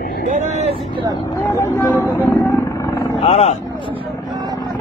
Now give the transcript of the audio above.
ኧረ።